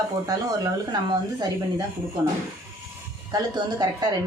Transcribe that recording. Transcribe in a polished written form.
போட்டாலும் ஒரு லெவலுக்கு நம்ம வந்து சரி பண்ணி தான் கொடுக்கணும். கழுத்து வந்து கரெக்டாக 2.